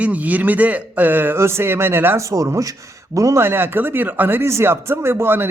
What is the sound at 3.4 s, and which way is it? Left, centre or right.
Speech, right.